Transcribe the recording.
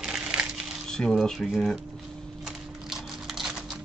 See what else we get.